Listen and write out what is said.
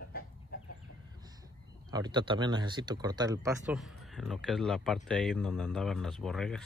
Ahorita también necesito cortar el pasto en lo que es la parte ahí en donde andaban las borregas.